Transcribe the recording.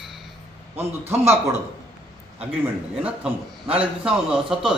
ಒಂದು thumb ಹಾಕ್ಕೊಡೋದು agreement ಮೇಲೆ. ಏನೋ ಥಂಬ್. ನಾಳೆ ದಿವಸ ಒಂದು ಸತ್ತೋದ್ರೆ.